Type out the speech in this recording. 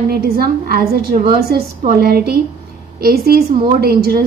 Magnetism as it reverses its polarity. AC is more dangerous.